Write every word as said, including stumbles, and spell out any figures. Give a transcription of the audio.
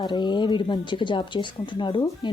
అరే వీడు మంచిగా జాబ్ చేసుకుంటున్నాడు. నేను.